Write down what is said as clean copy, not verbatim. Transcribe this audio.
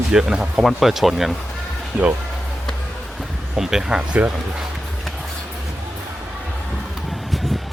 เยอะนะครับ เพราะมันเปิดชนกัน เดี๋ยว ผมไปหาเสื้อก่อนดีกว่า